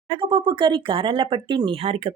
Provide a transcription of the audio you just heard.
శనగపప్పు కర్రీ గారాల పట్టి నిహారిక.